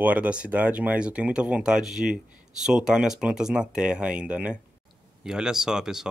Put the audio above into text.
Fora da cidade, mas eu tenho muita vontade de soltar minhas plantas na terra ainda, né? E olha só, pessoal.